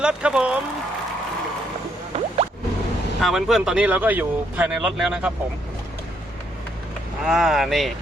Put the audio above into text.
รถครับผม เพื่อนๆตอนนี้เราก็อยู่ภายในรถแล้วนะครับผม นี่